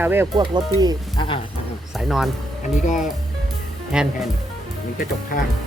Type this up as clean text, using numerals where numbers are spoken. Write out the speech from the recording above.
Gravel พวกรถที่ สายนอน อันนี้ก็ แฮนด์ แฮนด์มีกระจกข้าง